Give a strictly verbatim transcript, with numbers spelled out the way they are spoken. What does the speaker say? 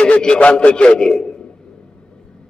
Chiederti quanto chiedi.